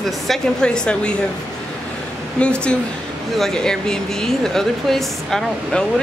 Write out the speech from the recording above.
The second place that we have moved to is like an Airbnb. The other place, I don't know what